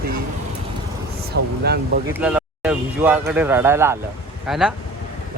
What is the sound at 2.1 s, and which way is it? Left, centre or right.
Speech, centre.